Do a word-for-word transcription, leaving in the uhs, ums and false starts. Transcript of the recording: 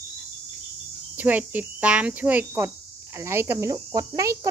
ช่วยติดตามช่วยกดอะไรก็ไม่รู้กดไลค์กด